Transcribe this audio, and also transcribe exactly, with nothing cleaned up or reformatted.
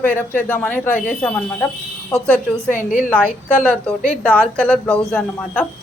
Pair up చేద్దామని try చేసామన్నమాట. ఒకసారి చూసేయండి, లైట్ కలర్ తోటి dark colour blouse అన్నమాట.